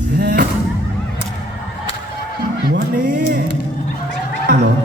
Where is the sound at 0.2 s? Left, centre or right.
Right.